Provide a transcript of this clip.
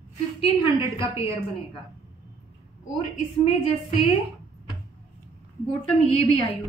1500 का पेयर बनेगा। और इसमें जैसे बॉटम ये भी आई हुई।